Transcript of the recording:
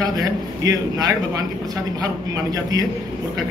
है, ये नारायण भगवान की प्रसादी महारूप में मानी जाती है और।